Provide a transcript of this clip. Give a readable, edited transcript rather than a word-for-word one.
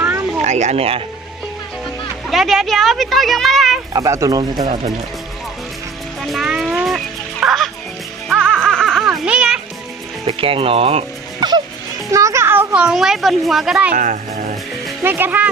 อ่ะอีกอันหนึ่งอ่ะ เดี๋ยวเดี๋ยวเดี๋ยวพี่โตยังไม่ได้ เอาไปเอาตัวนู้นพี่ต้องเอาตัวนู้น กันนะอ๋ออ๋ออ๋ออ๋อนี่ไง ไปแกล้งน้อง น้องก็เอาของไว้บนหัวก็ได้ อ่า ไม่กระทั่ง